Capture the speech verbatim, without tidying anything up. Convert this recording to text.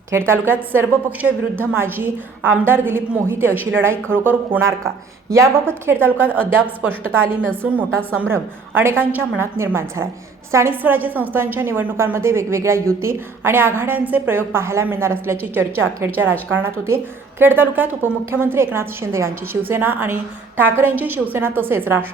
खेड तालुक्यात सर्व पक्ष विरुद्ध माजी आमदार दिलीप मोहिते अशी लढाई खरोखर होणार का, याबाबत खेड तालुक्यात अद्याप स्पष्टता आली नसून मोठा संभ्रम अनेकांच्या मनात निर्माण झाला आहे. स्थानिक स्वराज्य संस्थांच्या निवडणुकांमध्ये वेगवेगळ्या युती आणि आघाड्यांचे प्रयोग पाहायला मिळणार असल्याची चर्चा खेडच्या राजकारणात होती. खेड तालुक्यात उपमुख्यमंत्री एकनाथ शिंदे यांची शिवसेना आणि ठाकरे यांची शिवसेना तसेच राष्ट्र.